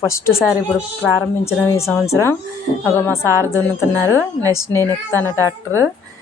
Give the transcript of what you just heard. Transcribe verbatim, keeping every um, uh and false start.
First సారి ఇప్పుడు ప్రారంభించడం ఈ సంవత్సరం. ఒక మా సార్ దున్నుతున్నారు. నెక్స్ట్ నేను ఎక్కుతాను ట్రాక్టర్.